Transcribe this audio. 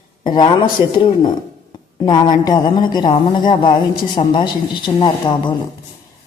రామశత్రువును. నా వంటి అధమునికి రామునిగా భావించి సంభాషించుచున్నారు కాబోలు.